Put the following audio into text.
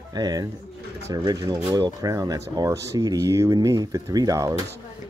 And it's an original Royal Crown. That's RC to you and me for $3.